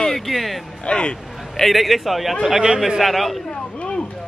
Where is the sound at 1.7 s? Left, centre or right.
Centre.